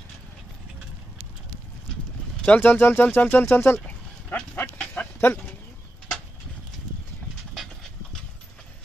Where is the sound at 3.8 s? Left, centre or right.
Left.